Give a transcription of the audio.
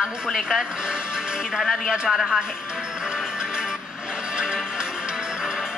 मांगों को लेकर ये धरना दिया जा रहा है।